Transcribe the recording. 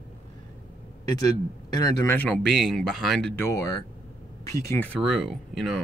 It's an interdimensional being behind a door peeking through, you know.